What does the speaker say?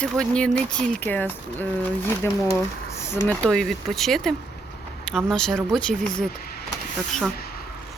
Сьогодні не тільки їдемо з метою відпочити, а в наш робочий візит. Так що.